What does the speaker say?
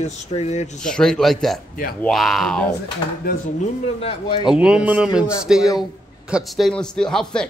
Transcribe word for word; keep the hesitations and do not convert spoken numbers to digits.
Just straight edge. Straight like that. Yeah. Wow. It does, and it does aluminum that way. Aluminum and steel. Cut stainless steel. How thick?